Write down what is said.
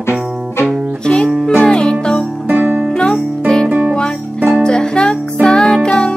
คิดไม่ตก นกติดหวัดจะรักษากัน